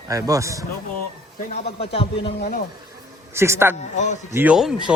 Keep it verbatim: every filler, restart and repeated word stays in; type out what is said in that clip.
Ay, boss. Hello po. Siya yung nakapagpa-champion ng ano. Six tag. Oh, six Yun. So,